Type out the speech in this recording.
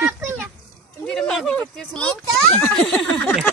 Hindi naman dikit yun sa mouth.